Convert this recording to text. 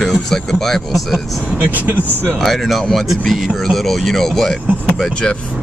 Like the Bible says. I guess so. I do not want to be her little you know what, but Jeff.